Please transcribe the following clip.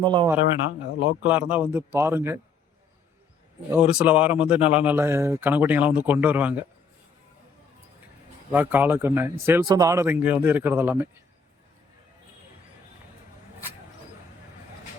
வர வேணாம். லோக்கலாக இருந்தால் வந்து பாருங்கள். ஒரு சில வாரம் வந்து நல்ல நல்ல கணக்குட்டிங்கெல்லாம் வந்து கொண்டு வருவாங்க. அதான் காலக்கண்ணு சேல்ஸ் வந்து ஆர்டர் இங்கே வந்து இருக்கிறது எல்லாமே.